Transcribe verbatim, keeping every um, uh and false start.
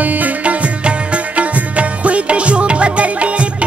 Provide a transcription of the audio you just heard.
خوی د شو بدل ډېر.